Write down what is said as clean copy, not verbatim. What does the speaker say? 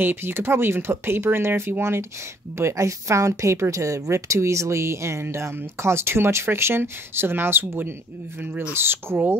You could probably even put paper in there if you wanted, but I found paper to rip too easily and cause too much friction, so the mouse wouldn't even really scroll.